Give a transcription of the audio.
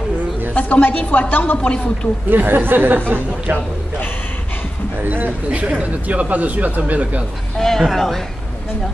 Parce qu'on m'a dit qu'il faut attendre pour les photos. Allez-y, allez-y. Allez-y. Ne tire pas dessus, va tomber le cadre. Non, non, non.